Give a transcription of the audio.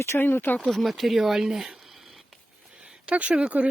Звичайно, також матеріальне. Так що використовуємо.